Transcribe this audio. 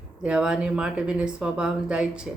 దేవా, నీ మాట వినే స్వభావం దయచే.